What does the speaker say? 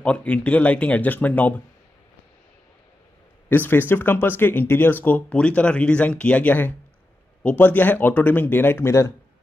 और interior lighting adjustment knob. इस facelift compass के इंटीरियर्स को पूरी तरह रीडिजाइन किया गया है। ऊपर दिया है auto dimming day night mirror.